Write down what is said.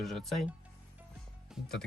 Же цей. Та.